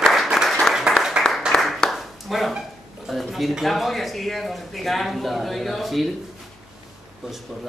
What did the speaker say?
Bueno, del circo y así nos explican un poquito ellos. Circ, pues por.